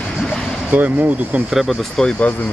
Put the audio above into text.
To je mod u kom treba da stoji bazen.